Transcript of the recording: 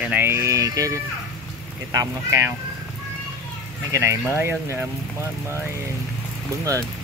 Cái này cái tông nó cao, mấy cái này mới bứng lên.